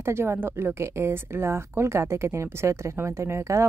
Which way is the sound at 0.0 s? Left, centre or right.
Right.